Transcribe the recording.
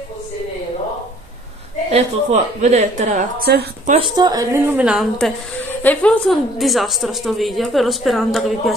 Ecco qua, vedete ragazze, questo è l'illuminante. È venuto un disastro sto video, però sperando che vi piaccia.